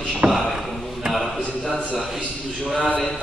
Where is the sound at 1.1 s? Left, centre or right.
Centre.